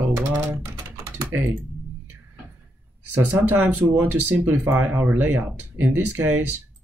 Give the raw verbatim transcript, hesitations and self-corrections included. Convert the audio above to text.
one to eight. So sometimes we want to simplify our layout. In this case,